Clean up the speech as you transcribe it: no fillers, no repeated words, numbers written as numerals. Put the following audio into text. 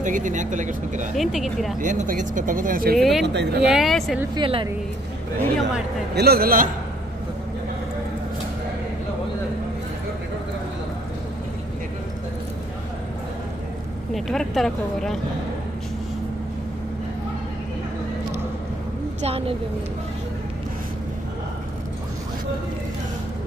ತೆಗಿತೀನಿ, ಯಾಕೆ ತಲೆ ಕೆಡ್ಸ್ಕೊಂತೀರಾ? ಏನು ತೆಗಿತೀರಾ? ಏನು ತೆಗಿಸ್ಕೊ ತಗೋದ್ರೆ ಸೆಲ್ಫಿ ತಗೊಂತ ಇದ್ರಲ್ಲ. ಏ ಸೆಲ್ಫಿ ಅಲ್ಲ ರೀ, ವಿಡಿಯೋ ಮಾಡ್ತಾ ಇದ್ದೀನಿ. ಎಲ್ಲೋದ್ರಲ್ಲ? ನೆಟ್ವರ್ಕ್ ತರಕ್ಕೆ ಹೋಗೋರಾ? ಜಾನವಿ.